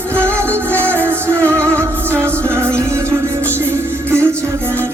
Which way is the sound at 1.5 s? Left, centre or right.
Right.